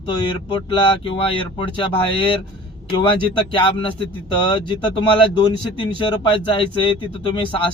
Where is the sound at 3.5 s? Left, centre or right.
Centre.